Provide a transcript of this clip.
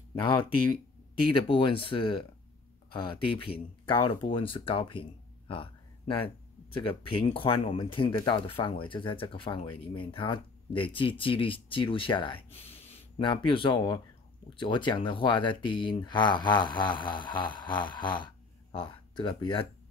然后低的部分是低频，高的部分是高频啊。那这个频宽我们听得到的范围就在这个范围里面，它累计记录下来。那比如说我讲的话在低音，哈哈哈哈哈哈哈啊，这个比较。